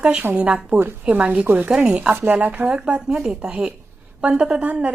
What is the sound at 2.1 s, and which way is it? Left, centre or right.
Speech, right.